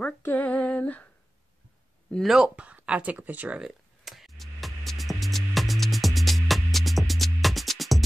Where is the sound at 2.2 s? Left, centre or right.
Centre.